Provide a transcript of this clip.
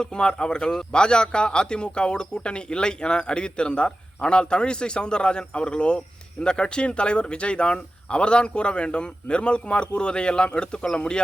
குமார் அவர்கள் பாஜக அதிமுகவோடு கூட்டணி இல்லை என அறிவித்திருந்தார். ஆனால் தமிழிசை சவுந்தரராஜன் அவர்களோ இந்த கட்சியின் தலைவர் விஜய் தான், அவர்தான் கூற வேண்டும், நிர்மல்குமார் கூறுவதையெல்லாம் எடுத்துக்கொள்ள முடியாது.